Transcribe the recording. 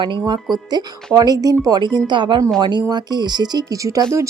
Morning walk করতে। অনেক দিন পরে কিন্তু আবার মর্নিং ওয়াকে এসেছি। কিছুটা দূর।